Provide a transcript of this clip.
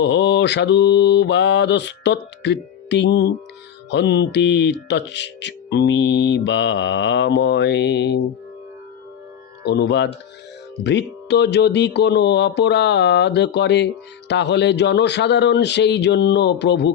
সাধুবাদস্তৎকৃতিং হন্তি তচ্মিবাময়। অনুবাদ: ভৃত্য যদি কোনো অপরাধ করে, তাহলে জনসাধারণ সেই জন্য প্রভু।